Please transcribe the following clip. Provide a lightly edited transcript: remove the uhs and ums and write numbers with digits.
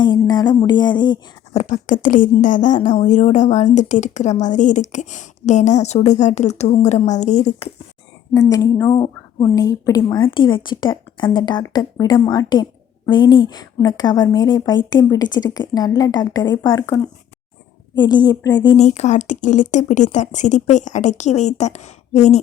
என்னால் முடியாதே. அவர் பக்கத்தில் இருந்தால் தான் நான் உயிரோடு வாழ்ந்துட்டு இருக்கிற மாதிரி இருக்குது. இல்லைன்னா சுடுகாட்டில் தூங்குற மாதிரி இருக்குது. நந்தினி, நோ, உன்னை இப்படி மாற்றி வச்சிட்டார் அந்த டாக்டர், விட மாட்டேன். வேணி, உனக்கு அவர் மேலே பைத்தியம் பிடிச்சிருக்கு. நல்ல டாக்டரை பார்க்கணும். வெளியே பிரவீனை கார்த்திக் இழுத்து பிடித்தான். சிரிப்பை அடக்கி வைத்தான். வேணி.